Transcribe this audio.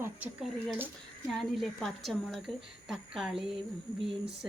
പച്ചക്കറികളും ഞാനില്ലേ പച്ചമുളക്, തക്കാളി, ബീൻസ്.